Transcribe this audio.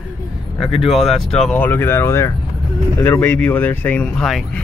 I could do all that stuff. Oh, look at that over there. A little baby over there saying hi.